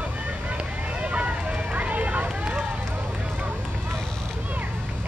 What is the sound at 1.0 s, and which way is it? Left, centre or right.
Run, right.